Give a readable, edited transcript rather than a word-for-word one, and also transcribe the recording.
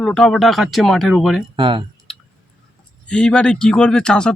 লোটা ফোটা খাচ্ছে মাঠের উপরে। হ্যাঁ। এইবারে কি করবে চাষা?